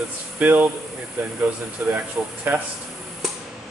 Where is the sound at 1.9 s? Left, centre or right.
Right.